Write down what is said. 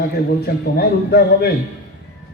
বলছেন তোমার উদ্ধার হবে।